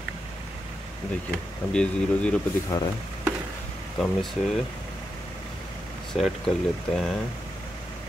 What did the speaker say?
देखिए अब ये 0 0 पे दिखा रहा है, तो हम इसे सेट कर लेते हैं।